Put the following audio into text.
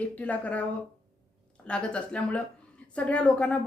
एकटीला करावं लागत असल्यामुळं सगळ्या लोकांना.